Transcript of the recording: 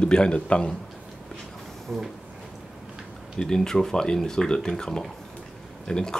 Behind the tongue. You didn't throw far in, so the thing come out. And then.